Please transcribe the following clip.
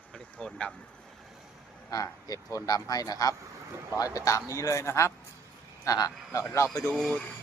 เขาเรียกโทนดำเก็บโทนดำให้นะครับเรียบร้อยไปตามนี้เลยนะครับ เราไปดู